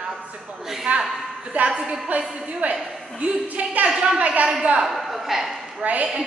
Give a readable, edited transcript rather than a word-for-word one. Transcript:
Obstacle in their path, but that's a good place to do it. You take that jump, I gotta go. Okay. Right? And